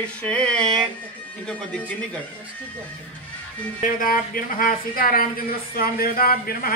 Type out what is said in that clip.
ఇంకా కొద్ది కింది కట్టు. దేవతాభ్య నమః. సీతారామచంద్ర స్వామి దేవతాభ్య నమః.